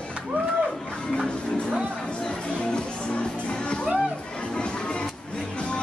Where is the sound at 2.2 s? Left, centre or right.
Left.